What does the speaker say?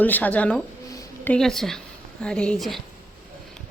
সাজানো, ঠিক আছে। আর এই যে।